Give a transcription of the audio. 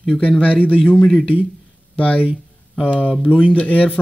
You can vary the humidity by blowing the air from